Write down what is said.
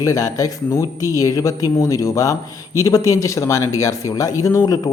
Latex 173 രൂപ. 25% DRC ഉള്ള 200 litre.